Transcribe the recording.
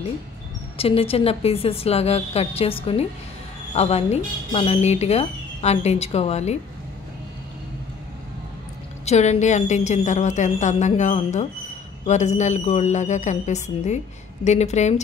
చిన్న చిన్న పీసెస్ లాగా కట్ చేసుకుని అవన్నీ మనం నీట్గా అంటించుకోవాలి. చూడండి, అంటించిన తర్వాత ఎంత అందంగా ఉందో, ఒరిజినల్ గోల్డ్ లాగా కనిపిస్తుంది. దీన్ని ఫ్రేమ్.